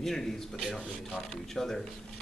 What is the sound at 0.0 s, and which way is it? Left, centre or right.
Speech, centre.